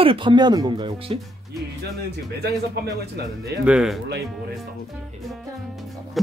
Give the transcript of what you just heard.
를 판매하는 건가요, 혹시? 이 의자는 지금 매장에서 판매하고 있진 않은데요. 네. 온라인 몰에서. 이렇게 하는 건가 봐.